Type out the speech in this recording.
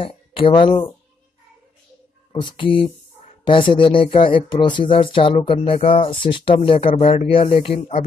केवल उसकी पैसे देने का एक प्रोसीजर चालू करने का सिस्टम लेकर बैठ गया, लेकिन अभी।